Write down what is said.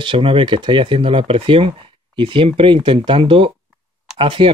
Una vez que estáis haciendo la presión y siempre intentando hacia